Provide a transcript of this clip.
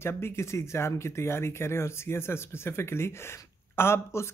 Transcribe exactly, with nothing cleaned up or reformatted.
जब भी किसी एग्ज़ाम की तैयारी करें और C S S specifically, आप उस।